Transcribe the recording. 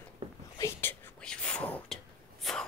Wait, wait, food. Food.